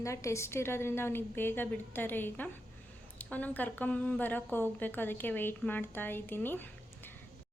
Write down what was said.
Test ಇರೋದ್ರಿಂದ ಅವನಿಗೆ ಬೇಗ ಬಿಡ್ತಾರೆ. ಈಗ ಅವನನ್ನು ಕರ್ಕೊಂಬರೋಕೆ ಹೋಗ್ಬೇಕು, ಅದಕ್ಕೆ ವೆಯ್ಟ್ ಮಾಡ್ತಾ ಇದ್ದೀನಿ.